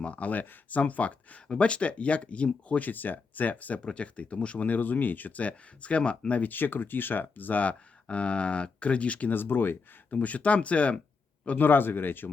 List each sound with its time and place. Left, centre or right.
0.0 s speech: left
1.5 s speech: left
3.8 s speech: left
4.7 s speech: left
6.4 s speech: left
8.0 s speech: left
9.3 s speech: left
10.1 s speech: left
11.6 s speech: left